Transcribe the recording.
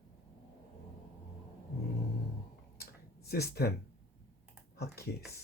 System hotkeys.